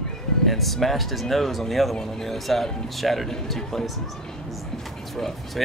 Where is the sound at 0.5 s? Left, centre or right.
Centre.